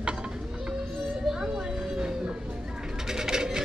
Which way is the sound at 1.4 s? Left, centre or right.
Centre.